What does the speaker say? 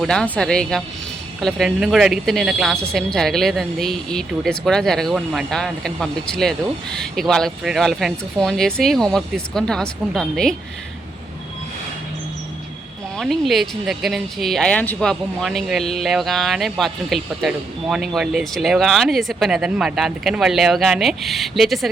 కూడా. సరే ఇక వాళ్ళ ఫ్రెండ్ని కూడా అడిగితే నేను క్లాసెస్ ఏం జరగలేదండి, ఈ 2 డేస్ కూడా జరగవు అనమాట, అందుకని పంపించలేదు. ఇక వాళ్ళ ఫ్రెండ్స్కి ఫోన్ చేసి హోంవర్క్ తీసుకొని రాసుకుంటుంది. మార్నింగ్ లేచిన దగ్గర నుంచి అయాన్ష్ బాబు మార్నింగ్ లేవగానే బాత్రూమ్కి వెళ్ళిపోతాడు. మార్నింగ్ వాళ్ళు లేచి లేవగానే చేసే పని అదనమాట. అందుకని వాళ్ళు లేవగానే లేచేసరికి.